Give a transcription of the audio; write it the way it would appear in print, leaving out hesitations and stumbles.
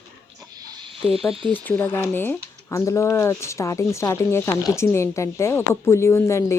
Paper తీసి చూడగానే అందులో స్టార్టింగే కనిపించింది ఏంటంటే ఒక పులి ఉందండి.